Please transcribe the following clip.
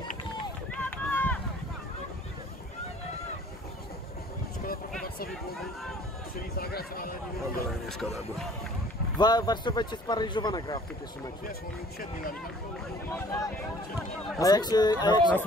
Szkoda trochę Varsovii było, bo chcieli zagrać, ale nie W ogóle nie szkoda było. Warszawa cię sparaliżowana grała w tym pierwszym meczu. Wiesz, oni usiedli na nich. A jak się.